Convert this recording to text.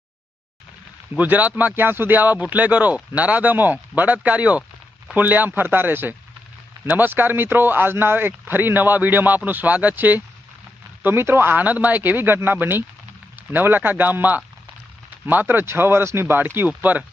ગુજરાતમાં ક્યાં સુધી આવા બુટલેગરો, નરાધમો, બળાત્કારીઓ ખુલ્લેઆમ ફરતા રહેશે? નમસ્કાર મિત્રો, આજના એક ફરી નવા વિડીયોમાં આપનું સ્વાગત છે. તો મિત્રો, આણંદમાં એક એવી ઘટના બની, નવલખા ગામમાં માત્ર 6 વર્ષની બાળકી ઉપર.